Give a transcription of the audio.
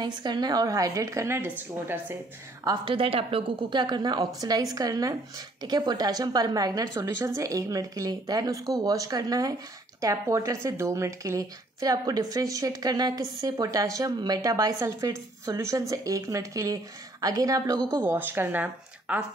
करना है और हाइड्रेट करना है डिस्टिल वाटर से। आफ्टर that आप लोगों को क्या करना है, ऑक्सीडाइज करना है, ठीक है, potassium permanganate solution से 1 मिनट के लिए। Then उसको वॉश करना है टैप वाटर से 2 मिनट के लिए। फिर आपको डिफ्रेंशिएट करना है किससे, potassium metabisulphate solution से 1 मिनट के लिए। अगेन आप लोगों को वॉश करना है। आफ्टर